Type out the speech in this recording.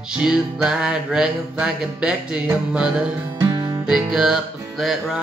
Shoot fly, dragonfly, get back to your mother. Pick up a flat rock.